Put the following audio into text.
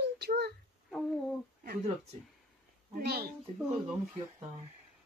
좋아. 오. 부드럽지? 네. 대표도 너무 귀엽다.